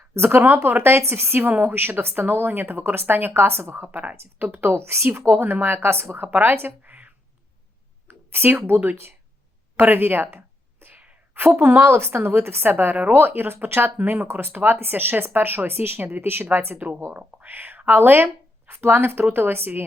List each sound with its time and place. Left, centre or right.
0.1 s a woman's voice: right
3.4 s a woman's voice: right
5.3 s a woman's voice: right
8.0 s speech: right
9.7 s a sound: right
11.3 s a woman's voice: right